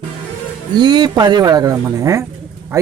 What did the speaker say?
ಈ ಪಾರಿವಾಳಗಳ ಮನೆ.